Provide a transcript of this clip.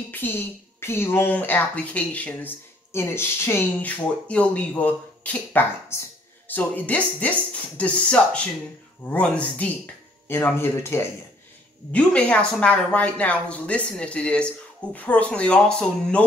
PPP loan applications in exchange for illegal kickbacks. So this deception runs deep, and I'm here to tell you. You may have somebody right now who's listening to this who personally also know.